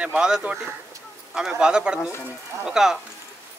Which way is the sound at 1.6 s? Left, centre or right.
Centre.